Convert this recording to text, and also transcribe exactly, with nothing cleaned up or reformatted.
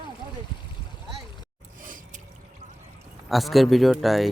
আজকের ভিডিওটা।